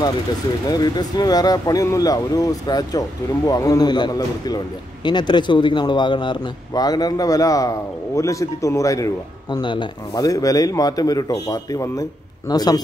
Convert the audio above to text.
Retest വരുന്നത്. റീടെസ്റ്റിന് വേറെ പണിയൊന്നുമില്ല, ഒരു സ്ക്രാച്ചോ തുരുമ്പോ അങ്ങനെയൊന്നുമില്ല, നല്ല വൃത്തിയുള്ള വണ്ടിയാണ്. ഇനി എത്ര ചോദിക്കും നമ്മൾ വാഗണാറിന്? വാഗണറിന്റെ വില 1,90,000 രൂപ. ഒന്നല്ലേ? അത് വിലയിൽ മാറ്റം വരും കേട്ടോ, പാർട്ടി വന്ന്.